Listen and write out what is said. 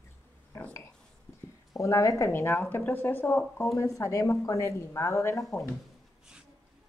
Okay. Una vez terminado este proceso, comenzaremos con el limado de las uñas.